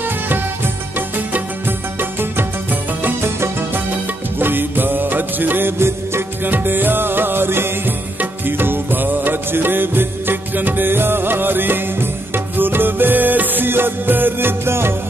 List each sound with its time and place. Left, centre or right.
0.9 s music: right
4.4 s music: right
6.5 s music: right